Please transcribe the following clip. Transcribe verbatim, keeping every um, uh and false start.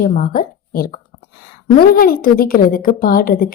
இருக்கும். முருகனை துதிக்கிறதுக்கு, பாடுறதுக்கு.